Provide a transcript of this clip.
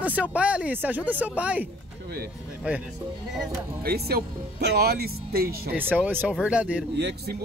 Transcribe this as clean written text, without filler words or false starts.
Seu pai, Alice, ajuda seu pai. Deixa eu ver. Olha. Esse é o PlayStation. Esse é o verdadeiro. E é com o símbolo.